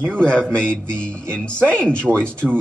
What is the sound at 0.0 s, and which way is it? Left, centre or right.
Speech, centre.